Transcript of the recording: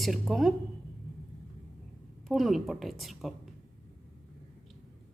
வச்சுருக்கோம், பூணூல் போட்டு வச்சுருக்கோம்.